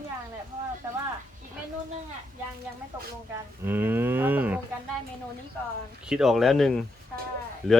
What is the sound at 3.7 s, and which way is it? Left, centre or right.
Cattle, centre.